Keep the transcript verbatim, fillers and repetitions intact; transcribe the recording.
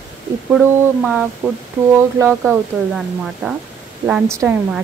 ఇప్పుడు మాకు టూ ఓ క్లాక్ అవుతుంది అనమాట, లంచ్ టైం.